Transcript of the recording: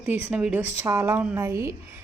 తీసిన వీడియోస్ చాలా ఉన్నాయి.